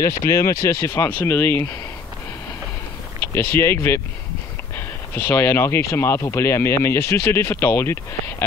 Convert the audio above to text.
Ellers glæder mig til at se frem til med en. Jeg siger ikke hvem, for så er jeg nok ikke så meget populær mere, men jeg synes, det er lidt for dårligt, at